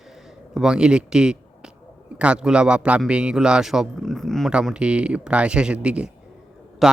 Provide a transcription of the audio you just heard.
এবং ইলেকট্রিক কাজগুলা বা প্লাম্বিং এগুলা সব মোটামুটি প্রায় শেষের দিকে। তো।